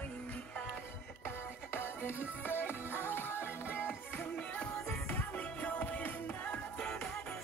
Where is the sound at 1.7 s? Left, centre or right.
Left.